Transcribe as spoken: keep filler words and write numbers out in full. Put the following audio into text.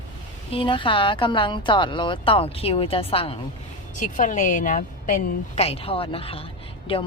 นี่นะคะกำลังจอดรถต่อคิวจะสั่ง Chick-fil-A นะ เป็นไก่ทอดนะคะ เดี๋ยว